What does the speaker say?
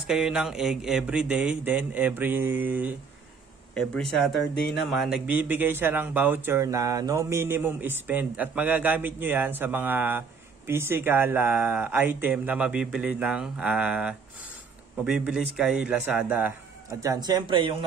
Kayo ng egg every day, then every Saturday naman, nagbibigay siya ng voucher na no minimum spend at magagamit nyo yan sa mga physical item na mabibili kay Lazada. At yan, siyempre yung